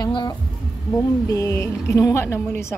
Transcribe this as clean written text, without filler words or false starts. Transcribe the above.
Ang bumbi, kinuha na mo ni sa.